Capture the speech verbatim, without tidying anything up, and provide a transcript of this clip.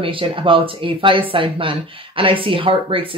About a fire sign man, and I see heartbreaks.